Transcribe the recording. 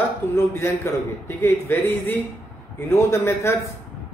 तुम लोग डिजाइन करोगे, ठीक है। It's very easy, you know the methods.